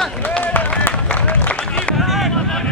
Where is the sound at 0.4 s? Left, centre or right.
Left.